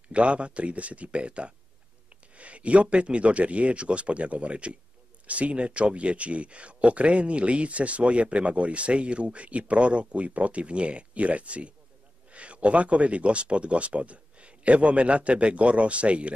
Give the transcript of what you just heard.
Glava 35. I opet mi dođe riječ Gospodnja govoreći: Sine čovječji, okreni lice svoje prema gori Seiru i prorokuj protiv nje i reci: Ovako veli Gospod, Gospod, evo me na tebe, goro Seire.